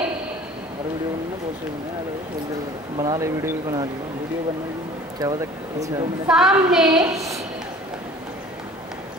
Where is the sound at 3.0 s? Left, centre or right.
Centre.